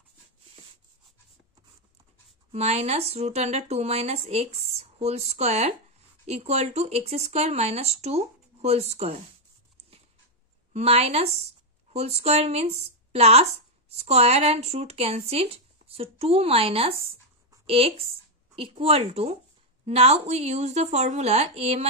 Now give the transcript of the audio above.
Minus root under 2 minus x whole square equal to x square minus 2 whole square. Minus whole square means plus, square and root cancelled. So 2 minus x equal to, now we use the formula a.